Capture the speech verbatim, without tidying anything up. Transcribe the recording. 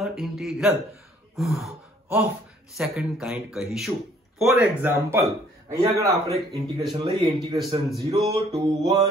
Integral of second kind કહીશું. For example, અહીંયા આગળ આપણે એક ઇન્ટિગ્રેશન લઈએ, integration zero to one.